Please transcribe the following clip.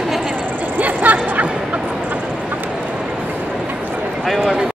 I owe everybody.